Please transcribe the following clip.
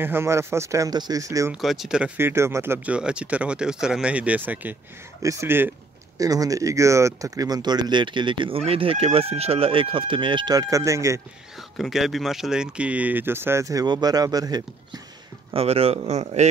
हमारा first time था, तो इसलिए उनको अच्छी तरह फीड मतलब जो अच्छी तरह होते उस तरह नहीं दे सके, इसलिए इन्होंने एग तकरीबन थोड़ी लेट की। लेकिन उम्मीद है कि बस इंशाल्लाह एक हफ़्ते में ये स्टार्ट कर लेंगे, क्योंकि अभी माशाल्लाह इनकी जो साइज़ है वो बराबर है। और एक।